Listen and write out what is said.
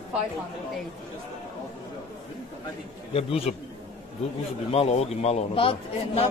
580. Ja bi uzeo bi malo ovog i malo onoga. But not.